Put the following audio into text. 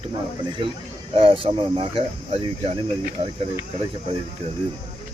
கட்டுமான பணிகள் சம்பந்தமாக அறிவிக்க அனுமதி கிடைக்கப்பட்டிருக்கிறது.